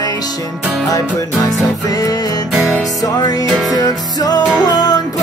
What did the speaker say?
I put myself in. Sorry it took so long.